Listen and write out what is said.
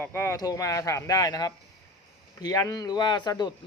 ก็โทรมาถามได้นะครับ เพี้ยนหรือว่าสะดุด